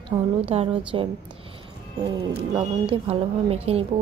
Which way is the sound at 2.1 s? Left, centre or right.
Centre.